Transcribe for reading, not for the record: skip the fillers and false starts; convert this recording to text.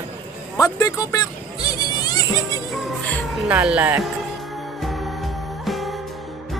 मत देखो फिर। नालायक।